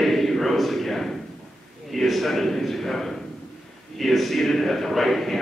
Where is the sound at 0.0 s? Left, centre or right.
Centre.